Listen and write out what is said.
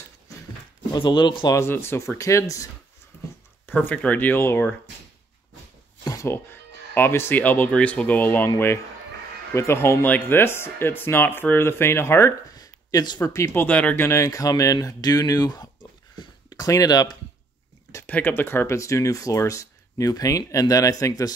With a little closet, so for kids, perfect or ideal, or obviously elbow grease will go a long way with a home like this. It's not for the faint of heart. It's for people that are going to come in, do new, clean it up, to pick up the carpets, do new floors, new paint. And then I think this